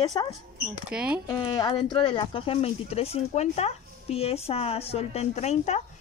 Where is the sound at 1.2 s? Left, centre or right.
Centre.